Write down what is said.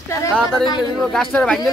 তাড়াতাড়ি গাছটা ভাঙিয়ে।